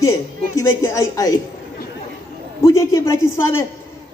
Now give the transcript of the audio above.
Bo kývete aj. Budete v Bratislave.